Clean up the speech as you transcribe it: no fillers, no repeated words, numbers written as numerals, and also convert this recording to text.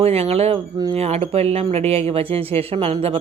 ഞങ്ങൾ അടുപ്പെല്ലാം റെഡിയാക്കി വച്ചതിന് ശേഷം.